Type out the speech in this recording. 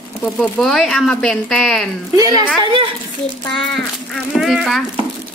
Boboiboy sama Benten. Ini rasanya Sipa ama. Sipa.